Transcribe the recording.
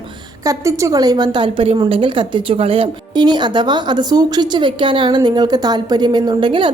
കത്തിച്ചു കളയുവാൻ താല്പര്യമുണ്ടെങ്കിൽ കത്തിച്ചു കളയാം. ഇനി അഥവാ അത് സൂക്ഷിച്ചു വെക്കാനാണ് നിങ്ങൾക്ക് താല്പര്യമെന്നുണ്ടെങ്കിൽ.